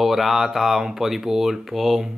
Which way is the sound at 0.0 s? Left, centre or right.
Centre.